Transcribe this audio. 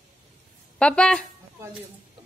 Papa.